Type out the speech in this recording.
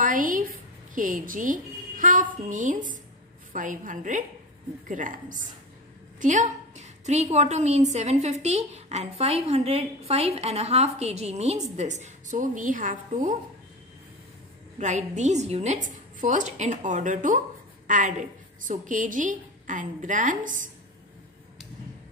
5 kg, half means 500 grams. Clear? 3/4 means 750 and 5.5 kg means this. So we have to write these units first in order to add it. So kg and grams.